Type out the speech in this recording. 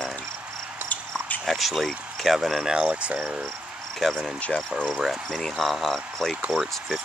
Actually, Kevin and Alex are, Kevin and Jeff are over at Minnehaha Clay Courts.